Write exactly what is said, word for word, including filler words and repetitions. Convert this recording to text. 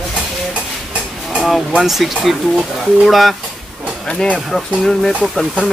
One sixty two थोड़ा। मैंने approximate मेरे को कंफर्म।